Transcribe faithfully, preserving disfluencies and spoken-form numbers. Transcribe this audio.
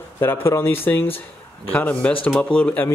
That I put on these things yes. Kind of messed them up a little bit. I mean,